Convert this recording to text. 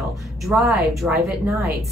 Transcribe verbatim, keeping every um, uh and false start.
Drive, drive at night.